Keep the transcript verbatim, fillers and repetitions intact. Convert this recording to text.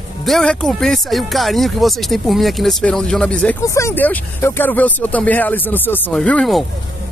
Deus recompense aí o carinho que vocês têm por mim aqui nesse feirão de Joana Bezerra. Com fé em Deus, eu quero ver o senhor também realizando o seu sonho, viu, irmão?